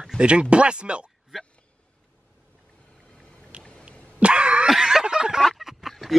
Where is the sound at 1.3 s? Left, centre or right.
Centre.